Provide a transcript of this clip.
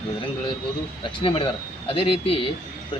ಬಜರಂಗ ದಳ ಇರ್ಬೋದು, ರಕ್ಷಣೆ ಮಾಡಿದ್ದಾರೆ. ಅದೇ ರೀತಿ.